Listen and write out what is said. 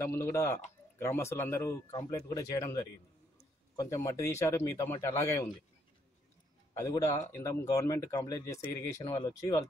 ముందు కూడా గ్రామస్తులందరూ కంప్లైంట్ కూడా చేయడం జరిగింది. కొంచెం మట్టి తీశారు, మిగతా మట్టి అలాగే ఉంది. అది కూడా ఇంతకుముందు గవర్నమెంట్ కంప్లైంట్ చేస్తే ఇరిగేషన్ వాళ్ళు వచ్చి వాళ్ళు.